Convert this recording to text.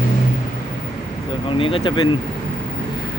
ส่วนฝั่งนี้ก็จะเป็น